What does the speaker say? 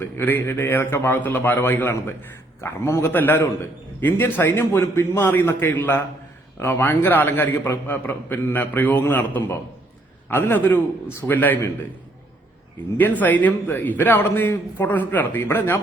ഇവർ ഏതൊക്കെ ഭാഗത്തുള്ള ഭാരവാഹികളാണത്. കർമ്മമുഖത്ത് എല്ലാവരും ഉണ്ട്. ഇന്ത്യൻ സൈന്യം പോലും പിന്മാറി എന്നൊക്കെയുള്ള ഭയങ്കര ആലങ്കാരിക പിന്നെ പ്രയോഗങ്ങൾ നടത്തുമ്പോൾ അതിനതൊരു സുഖമില്ലായ്മയുണ്ട്. ഇന്ത്യൻ സൈന്യം ഇവരവിടെ നിന്ന് ഫോട്ടോഷൂട്ട് നടത്തി. ഇവിടെ ഞാൻ